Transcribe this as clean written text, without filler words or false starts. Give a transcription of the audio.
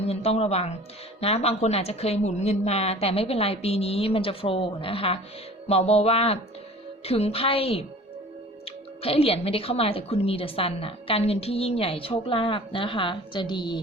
เงินต้องระวังนะ บางคนอาจจะเคยหมุนเงินมา แต่ไม่เป็นไรปีนี้มันจะ flow นะคะ หมอบอกว่า ถึงไพ่ เหรียญไม่ได้เข้ามาแต่คุณมี The Sun น่ะ การเงินที่ยิ่งใหญ่โชคลาภนะคะ จะดี